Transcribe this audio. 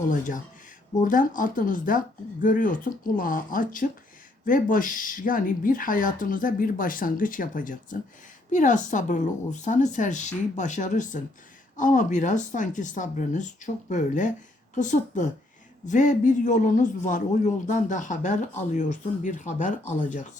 Olacak. Buradan altınızda görüyorsun, kulağı açık ve yani bir hayatınıza bir başlangıç yapacaksın. Biraz sabırlı olsanız her şeyi başarırsın. Ama biraz sanki sabrınız çok böyle kısıtlı ve bir yolunuz var. O yoldan da haber alıyorsun, bir haber alacaksın.